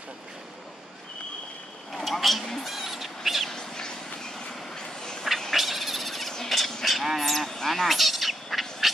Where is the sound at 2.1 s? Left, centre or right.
Centre.